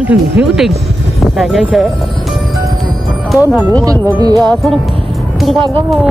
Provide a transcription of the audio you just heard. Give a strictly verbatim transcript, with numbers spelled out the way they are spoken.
Thủy hữu tình là như thế. Sơn thủy hữu tình bởi vì xung xung quanh các.